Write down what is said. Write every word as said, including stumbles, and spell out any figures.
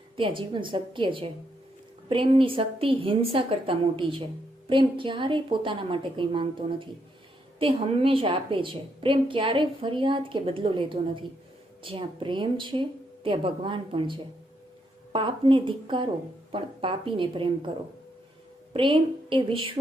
ત્યાં જીવન શક્ય છે. પ્રેમની શક્તિ હિંસા કરતાં મોટી છે. પ્રેમ ક્યારેય પોતાના માટે કંઈ માંગતો નથી, તે હંમેશા આપે છે. પ્રેમ ક્યારેય ફરિયાદ કે બદલો લેતો નથી. જ્યાં પ્રેમ છે ત્યાં ભગવાન પણ છે. પાપને ધિક્કારો, પણ પાપીને પ્રેમ કરો. પ્રેમ એ વિશ્વ.